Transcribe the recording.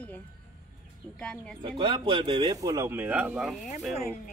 En cambio, La cosa por el bebé, por la humedad, ¿va? Pero...